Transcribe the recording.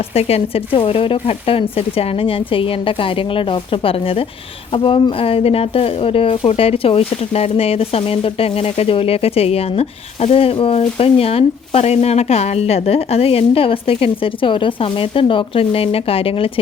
അവസ്ഥയ്ക്കനുസരിച്ച് ഓരോരോ ഘട്ടം അനുസരിച്ചാണ് ഞാൻ ചെയ്യേണ്ട കാര്യങ്ങൾ ഡോക്ടർ പറഞ്ഞത്. അപ്പം ഇതിനകത്ത് ഒരു കൂട്ടുകാർ ചോദിച്ചിട്ടുണ്ടായിരുന്നു ഏത് സമയം തൊട്ട് എങ്ങനെയൊക്കെ ജോലിയൊക്കെ ചെയ്യാമെന്ന്. അത് ഇപ്പം ഞാൻ പറയുന്ന കണക്കല്ലത്, അത് എൻ്റെ അവസ്ഥയ്ക്കനുസരിച്ച് ഓരോ സമയത്തും ഡോക്ടർ ഇന്ന ഇന്ന കാര്യങ്ങൾ.